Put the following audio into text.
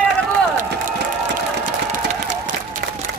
여러분.